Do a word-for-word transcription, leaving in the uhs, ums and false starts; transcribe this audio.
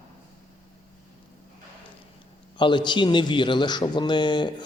Але ті не вірили, що вони.